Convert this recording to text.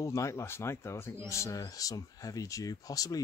Cold night last night though. I think there was some heavy dew, possibly